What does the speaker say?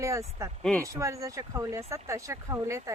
असतात, फिशवर जसे खवले असतात तसे खवले.